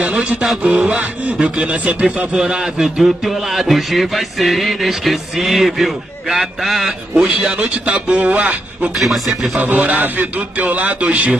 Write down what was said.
A noite tá boa e o clima sempre favorável do teu lado. Hoje vai ser inesquecível. Gata, hoje a noite tá boa, o clima sempre favorável do teu lado. Hoje.